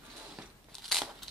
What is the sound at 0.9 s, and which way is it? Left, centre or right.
Crumpling, centre.